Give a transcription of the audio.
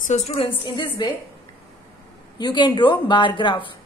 So students, in this way you can draw bar graph.